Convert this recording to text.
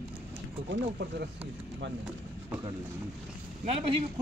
तो कौन ऊपर से रस्सी बांधने? पकड़ लेंगे। ना, ना, बस ये।